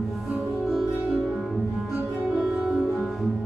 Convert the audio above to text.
(no speech)